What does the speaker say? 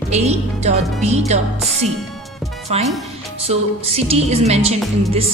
A dot B dot C. Fine. So city is mentioned in this.